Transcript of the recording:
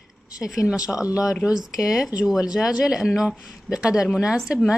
شايفين ما شاء الله الرز كيف جوا الدجاجة، لأنه بقدر مناسب ما.